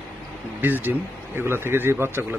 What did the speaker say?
বীজ ডিম, এগুলা থেকে যে বাচ্চাগুলো।